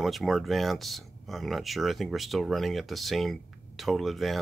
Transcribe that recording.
Much more advance, I'm not sure. I think we're still running at the same total advance.